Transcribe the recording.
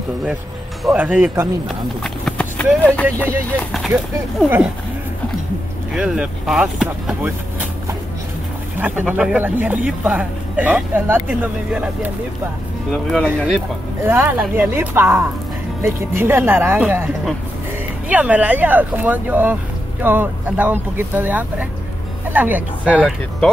Todo eso. Voy a seguir caminando. ¿Qué le pasa, pues? Nati no me vio la niña Lipa. ¿Ah? La Nati no me vio la niña Lipa. ¿No vio la niña Lipa? Ah, la niña Lipa. Le quité una naranja. Y yo me la llevo, como yo andaba un poquito de hambre, me la fui a quitar. Se la quitó.